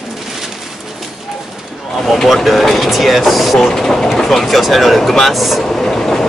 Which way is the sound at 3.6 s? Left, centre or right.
Centre.